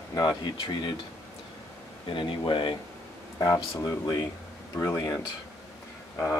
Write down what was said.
Not heat treated in any way. Absolutely brilliant.